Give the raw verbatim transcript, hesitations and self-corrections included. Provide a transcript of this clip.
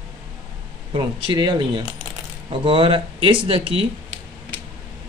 Pronto, tirei a linha. Agora, esse daqui.